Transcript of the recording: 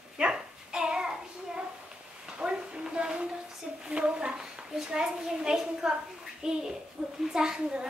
Ja? Hier unten, da sind doch diese Pullover. Ich weiß nicht, in welchem Korb die guten Sachen drin.